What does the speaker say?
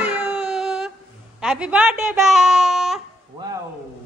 Happy birthday बा। Wow.